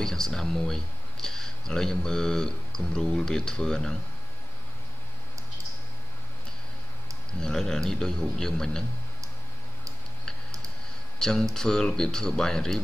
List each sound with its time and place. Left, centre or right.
0.0 s speech: centre
7.3 s speech: centre
11.1 s speech: centre